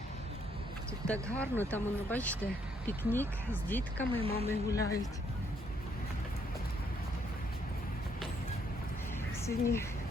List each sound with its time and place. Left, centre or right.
1.0 s speech: centre
4.2 s speech: centre
4.4 s speech: centre
9.5 s speech: centre